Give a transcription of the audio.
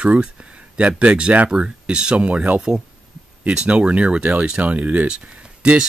Truth, that Big Zapper is somewhat helpful. It's nowhere near what the hell he's telling you it is. This